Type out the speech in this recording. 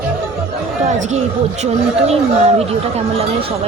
তো আজকে এই পর্যন্তই। ভিডিওটা কেমন লাগলো সবাই।